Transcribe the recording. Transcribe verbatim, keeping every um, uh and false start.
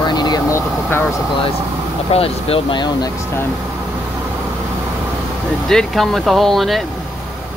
I need to get multiple power supplies. I'll probably just build my own next time. It did come with a hole in it.